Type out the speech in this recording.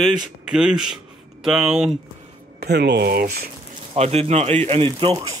These goose down pillows. I did not eat any ducks.